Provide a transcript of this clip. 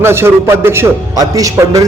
शहर उपाध्यक्ष आतिश पंढरी.